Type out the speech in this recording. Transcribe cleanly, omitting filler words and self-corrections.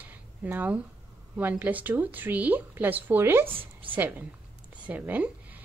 Now 1 plus 2, 3 plus 4 is 7. 7.